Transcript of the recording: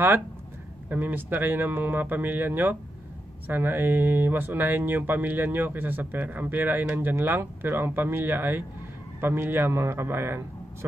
Lahat. Namimiss na kayo ng mga pamilya nyo. Sana ay mas unahin nyo yung pamilya nyo kaysa sa pera. Ang pera ay nandyan lang, pero ang pamilya ay pamilya, mga kabayan. So,